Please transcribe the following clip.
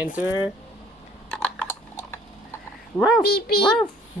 Enter. Beep, beep.